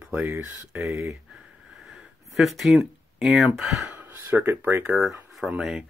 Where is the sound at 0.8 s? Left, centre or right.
Centre.